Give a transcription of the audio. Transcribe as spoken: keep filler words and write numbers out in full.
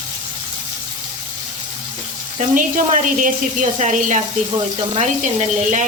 તમને જો મારી રેસીપીઓ સારી લાગતી હોય તો મારી ચેનલને લાઈક.